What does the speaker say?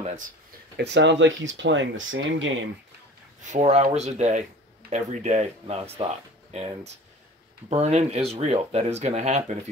It sounds like he's playing the same game 4 hours a day, every day, nonstop. And burning is real. That is going to happen if